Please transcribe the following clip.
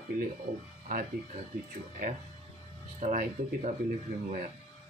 Pilih A37F. Setelah itu kita pilih firmware.